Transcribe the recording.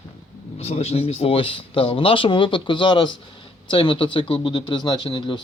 Посадочне місце. Ось, так. В нашому випадку зараз цей мотоцикл буде призначений для